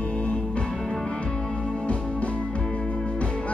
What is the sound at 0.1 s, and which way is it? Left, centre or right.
Music, left.